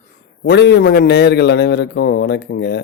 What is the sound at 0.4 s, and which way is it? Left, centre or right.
A man's voice, left.